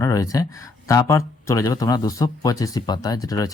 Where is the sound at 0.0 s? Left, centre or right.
Centre.